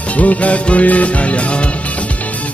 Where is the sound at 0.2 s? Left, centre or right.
Left.